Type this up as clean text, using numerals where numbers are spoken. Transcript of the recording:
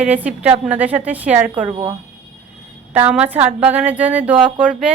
রেসিপিটা আপনাদের সাথে শেয়ার করব। তা আমার ছাদ বাগানের জন্য দোয়া করবে।